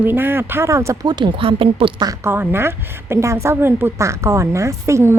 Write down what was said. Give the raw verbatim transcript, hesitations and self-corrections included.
วินาศถ้าเราจะพูดถึงความเป็นปุตตะก่อนนะ เป็นดาวเจ้าเรือนปุตตะก่อนนะ สิ่ง